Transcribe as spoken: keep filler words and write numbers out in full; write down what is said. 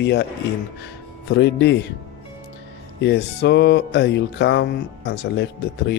In three D. Yes, so uh, you'll come and select the three.